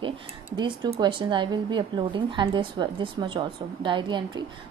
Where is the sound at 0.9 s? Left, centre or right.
Right.